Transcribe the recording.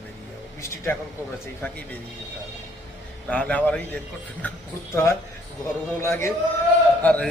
বেরিয়ে যাবো। বৃষ্টিটা এখন কমেছে, এই ফাঁকেই বেরিয়ে যেতে হবে, নাহলে আবার ওই রেনকোট ফেনকোট পরতে হয়, গরমও লাগে আর।